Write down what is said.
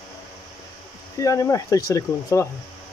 يعني ما يحتاج سيليكون صراحة.